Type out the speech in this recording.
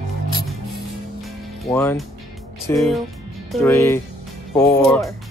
1, 2, 3, 4.